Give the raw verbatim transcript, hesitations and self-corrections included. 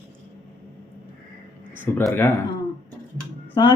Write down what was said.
சூப்பராக இருக்கா? ஆ.